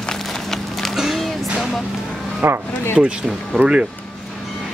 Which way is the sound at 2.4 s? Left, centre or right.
Right.